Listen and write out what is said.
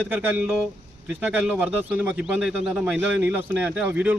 అంబేద్కర్ కాలనీలో, కృష్ణా కాలనీలో వరద వస్తుంది, మాకు ఇబ్బంది అవుతుందన్న, మా ఇళ్ళలో నీళ్ళు వస్తున్నాయి అంటే ఆ వీడియోలు.